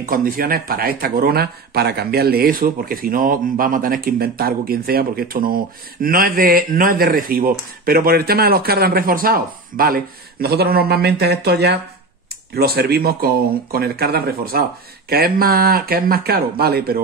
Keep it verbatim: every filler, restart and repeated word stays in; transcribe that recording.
Condiciones para esta corona, para cambiarle eso, porque si no vamos a tener que inventar algo quien sea, porque esto no, no es de, no es de recibo. Pero por el tema de los cardan reforzados, vale, nosotros normalmente esto ya lo servimos con, con el cardan reforzado, que es más, que es más caro, vale, pero